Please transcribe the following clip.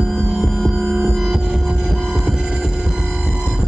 (no speech)